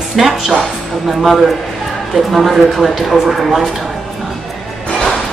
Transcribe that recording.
Snapshots of my mother that my mother collected over her lifetime.